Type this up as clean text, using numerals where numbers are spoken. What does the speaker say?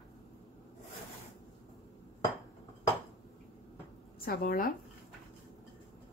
സവോള.